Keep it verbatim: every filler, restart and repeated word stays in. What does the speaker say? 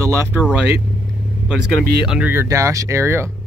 The left or right, but it's gonna be under your dash area.